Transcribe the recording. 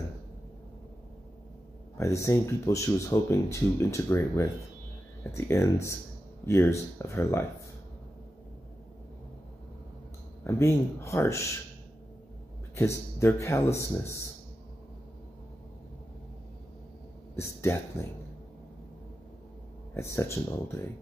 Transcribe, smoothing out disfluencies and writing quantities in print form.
By the same people she was hoping to integrate with at the end years of her life. I'm being harsh because their callousness is deafening at such an old age.